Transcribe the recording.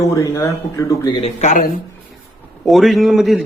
Original आणि कुठली duplicate आहे, कारण ओरिजिनल मध्ये.